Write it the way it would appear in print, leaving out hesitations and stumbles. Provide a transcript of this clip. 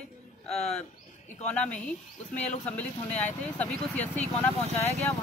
इकौना में ही, उसमें ये लोग सम्मिलित होने आए थे। सभी को CSC Ikauna पहुंचाया गया।